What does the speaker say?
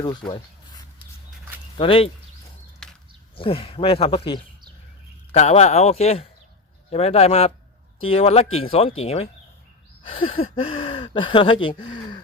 ดูสวย ตอนนี้ ไม่ได้ทำสักที กะว่าเอาโอเค ใช่ไหมได้มาทีวันละกิ่งสองกิ่งใช่ไหม ได้วันละกิ่ง